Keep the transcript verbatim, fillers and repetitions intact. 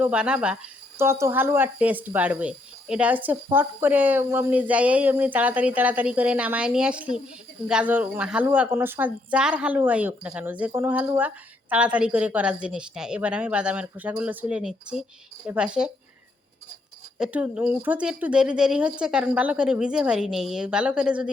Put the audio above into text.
বানাবা তত হালুয়ার টেস্ট বাড়বে। এটা হচ্ছে ফট করে অমনি যাইই অমনি তাড়াতাড়ি তাড়াতাড়ি করে নামায় নিয়ে আসলি গাজর হালুয়া কোনো সময় যার হালুয়াই হোক না কেন, যে কোনো হালুয়া তাড়াতাড়ি করে করার জিনিস না। এবার আমি বাদামের খোসাগুলো ছুলে নিচ্ছি। এপাশে একটু উঠোতে একটু দেরি দেরি হচ্ছে, কারণ ভালো করে ভিজে পারি নেই। ভালো করে যদি।